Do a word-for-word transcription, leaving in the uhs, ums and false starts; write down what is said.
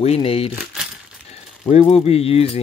We need, we will be using